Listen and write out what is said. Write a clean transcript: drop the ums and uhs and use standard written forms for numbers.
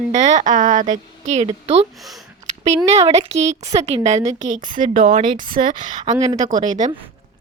അതൊക്കെ എടുത്തു. പിന്നെ അവിടെ കേക്ക്സ് ഒക്കെ ഉണ്ടായിരുന്നു. കേക്ക്സ്, ഡോണറ്റ്സ്, അങ്ങനത്തെ കുറേ ഇത്.